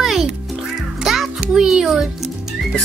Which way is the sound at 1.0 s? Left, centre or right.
Centre.